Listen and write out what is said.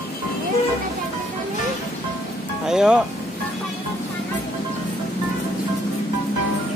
Ayo.